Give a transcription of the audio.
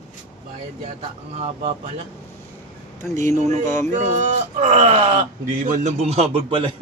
Bayad yata. Ang haba pala. Ang linaw ng camera, oh. Hindi man lang bumabag pala.